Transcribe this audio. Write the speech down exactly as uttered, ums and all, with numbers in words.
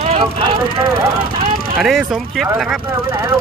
อันนี้สมคิดนะครับ